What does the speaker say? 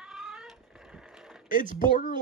It's borderline.